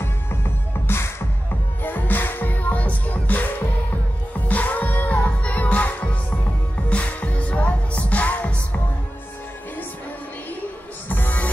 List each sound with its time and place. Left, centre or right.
0.8 s music: left
1.8 s music: left
11.1 s music: left